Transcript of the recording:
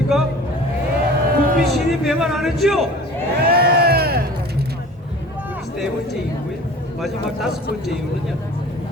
국민 신임 배반 안 했죠? 여기서 네 번째 이유고요. 마지막 다섯 번째 이유는요.